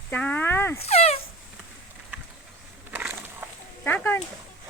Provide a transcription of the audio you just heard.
จ้า จ้าก่อน